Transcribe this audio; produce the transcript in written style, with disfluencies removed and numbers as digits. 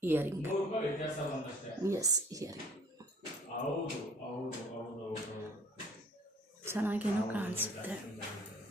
Earring. 100 ರೂಪಾಯಿ ವ್ಯತ್ಯಾಸ ಬಂದಷ್ಟೇ. S, earring. ಹೌದು ಹೌದು ಹೌದು ಹೌದು ಹೌದು. ಚೆನ್ನಾಗೇನೋ ಕಾಣಿಸುತ್ತೆ.